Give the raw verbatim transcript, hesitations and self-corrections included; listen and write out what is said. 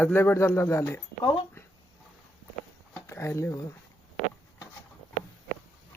आज लय वेळ झाला झाले. काहून? काय लय हो.